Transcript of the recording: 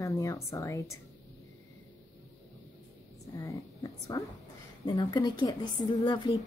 Around the outside. So that's one. Then I'm going to get this lovely